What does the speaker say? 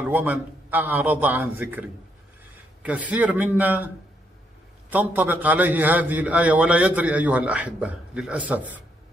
ومن أعرض عن ذكري. كثير منا تنطبق عليه هذه الآية ولا يدري أيها الأحبة للأسف.